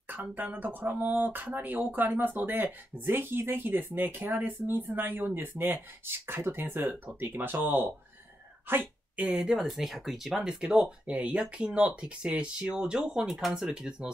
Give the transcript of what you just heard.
簡単なところもかなり多くありますので、ぜひぜひですね、ケアレスミスないようにですね、しっかりと点数取っていきましょう。はい。ではですね、101番ですけど、医薬品の適正使用情報に関する記述の